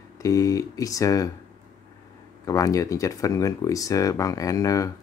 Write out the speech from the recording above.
Thì x, các bạn nhớ tính chất phần nguyên của x bằng n.